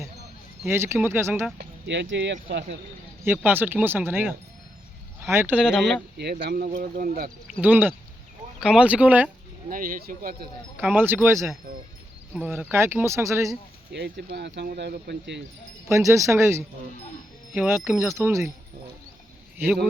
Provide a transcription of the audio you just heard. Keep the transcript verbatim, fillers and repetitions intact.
याची किंमत काय सांगता? याचे एक पासष्ट. एक पासष्ट किंमत सांगता नाही का? हा एकटाच आहे का धामणा? हे धामणं गोळ दोन दात. दोन दात. कामाला शिकवलं आहे? नाही, हे शिकवायचंच आहे. कामाला शिकवायचं आहे. हो. बरं, काय किंमत सांगसाल याची? यायचे पण सांगू राहिलो पंच्याऐंशी. पंच्याऐंशी सांगायची. हो. व्यवहारात कमी जास्त होऊन जाईल. हो. हे.